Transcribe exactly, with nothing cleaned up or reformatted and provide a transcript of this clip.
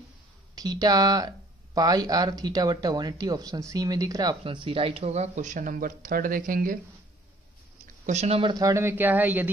Theta pi are theta बट्टा one eighty option C में दिख रहा है, option C right होगा। Question number third देखेंगे। Question number third में क्या है, यदि।